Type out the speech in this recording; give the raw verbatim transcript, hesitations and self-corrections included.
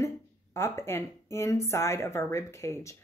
Up and inside of our rib cage.